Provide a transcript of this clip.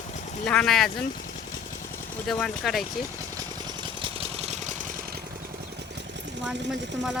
लहान आहे अजून, उद्या वांज काढायचे. वांज म्हणजे तुम्हाला.